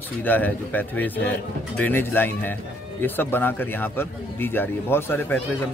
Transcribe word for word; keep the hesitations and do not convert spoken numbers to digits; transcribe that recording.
सुविधा है, जो पैथवेज है, ड्रेनेज लाइन है, ये सब बनाकर यहाँ पर दी जा रही है। बहुत सारे पैथवेज हम।